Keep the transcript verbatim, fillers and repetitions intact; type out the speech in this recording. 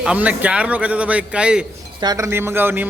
અમને ક્યારનો કહેતો હતો, ભાઈ, કાંઈ સ્ટાર્ટર નહીં મંગાવો, નહીં.